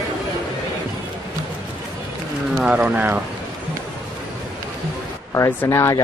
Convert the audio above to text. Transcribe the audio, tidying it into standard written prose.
I don't know. Alright, so now I got